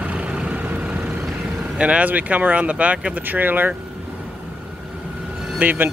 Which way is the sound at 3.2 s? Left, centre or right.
Right.